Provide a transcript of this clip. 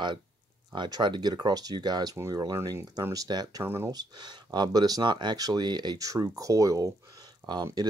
I tried to get across to you guys when we were learning thermostat terminals, but it's not actually a true coil. It